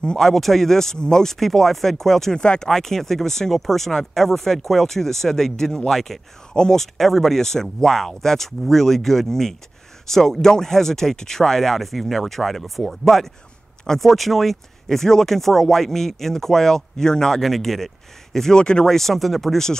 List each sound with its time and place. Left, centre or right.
0.0 s speech: centre
2.4 s speech: centre
2.7 s speech: centre
18.9 s speech: centre